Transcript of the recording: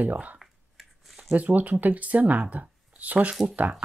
Melhor. Às vezes o outro não tem que dizer nada, só escutar.